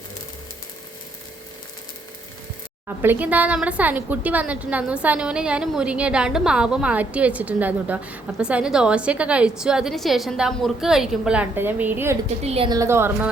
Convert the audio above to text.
അപ്പോഴേക്കും എന്താ നമ്മുടെ സനുക്കുട്ടി വന്നിട്ടുണ്ടായിരുന്നു. സനുവിനെ ഞാൻ മുരിങ്ങ ഇടാണ്ട് മാവ് മാറ്റി വെച്ചിട്ടുണ്ടായിരുന്നു കേട്ടോ. അപ്പോൾ സനു ദോശയൊക്കെ കഴിച്ചു. അതിന് ശേഷം എന്താ മുറുക്ക് കഴിക്കുമ്പോഴാണ് കേട്ടോ ഞാൻ വീഡിയോ എടുത്തിട്ടില്ല എന്നുള്ളത് ഓർമ്മ.